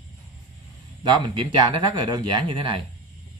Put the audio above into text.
Đó, mình kiểm tra nó rất là đơn giản như thế này.